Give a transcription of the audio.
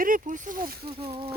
얘를 볼 수가 없어서.